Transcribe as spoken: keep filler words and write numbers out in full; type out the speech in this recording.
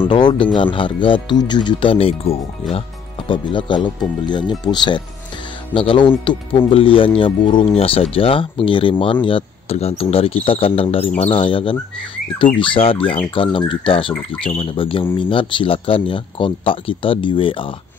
Dibanderol dengan harga tujuh juta nego ya, apabila kalau pembeliannya full set. Nah, kalau untuk pembeliannya burungnya saja, pengiriman ya tergantung dari kita kandang dari mana ya kan, itu bisa di angka enam juta Sobat Kicau Mania. Bagi yang minat silakan ya kontak kita di W A.